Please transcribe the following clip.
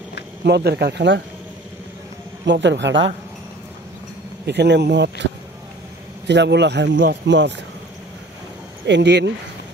মদের কারখানা, মদের ভাড়া। এখানে মদ, যেটা বলা হয় মদ, মদ ইন্ডিয়ান।